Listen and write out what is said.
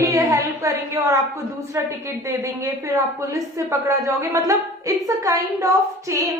ये हेल्प करेंगे और आपको दूसरा टिकट दे देंगे, फिर आप पुलिस से पकड़ा जाओगे, मतलब it's a kind of chain।